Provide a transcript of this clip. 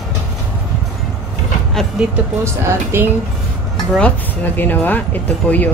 At dito po sa ating broth na ginawa, ito po yung